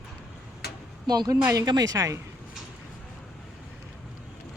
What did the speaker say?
มองขึ้นมายังก็ไม่ใช่